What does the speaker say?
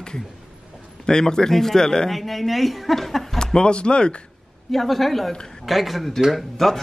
Nee, je mag het echt niet vertellen, hè? Nee. Maar was het leuk? Ja, het was heel leuk. Kijk eens naar de deur. Dat